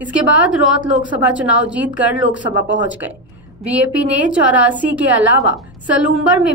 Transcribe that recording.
इसके बाद रौत लोकसभा चुनाव जीतकर लोकसभा पहुंच गए। बीएपी ने 84 के अलावा सलूम्बर में